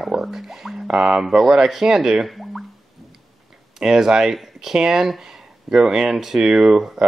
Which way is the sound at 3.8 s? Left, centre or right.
Centre.